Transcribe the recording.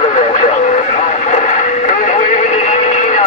Who's waving to 19?